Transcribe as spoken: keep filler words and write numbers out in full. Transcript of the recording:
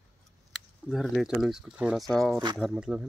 उधर ले चलो इसको थोड़ा सा और उधर मतलब है।